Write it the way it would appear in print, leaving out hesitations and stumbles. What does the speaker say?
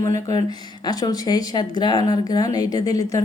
মনে করেন আসল সেই স্বাদ, গ্রান আর গ্রান। এইটা দিলে।